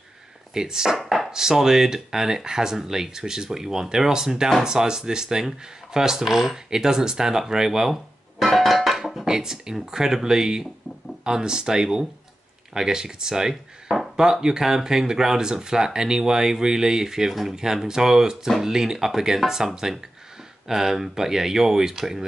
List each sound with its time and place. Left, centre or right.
0.6 s speech: centre
1.0 s chopping: centre
1.3 s speech: centre
8.4 s music: centre
9.2 s speech: centre